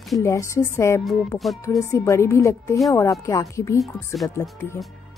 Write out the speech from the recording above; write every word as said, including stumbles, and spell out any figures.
Lashes है वो बहुत थोड़े से बड़े भी लगते हैं और आपकी आंखें भी खूबसूरत लगती है।